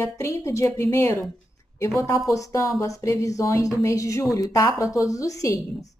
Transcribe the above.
30, dia 1º, eu vou estar postando as previsões do mês de julho, tá? Para todos os signos.